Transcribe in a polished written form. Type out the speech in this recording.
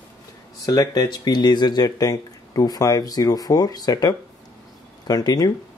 Select HP LaserJet Tank 2504 setup, continue.